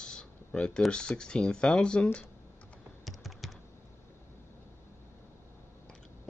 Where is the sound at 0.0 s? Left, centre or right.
Centre.